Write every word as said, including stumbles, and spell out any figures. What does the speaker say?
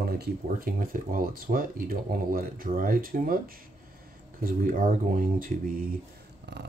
Want to keep working with it while it's wet. You don't want to let it dry too much because we are going to be uh,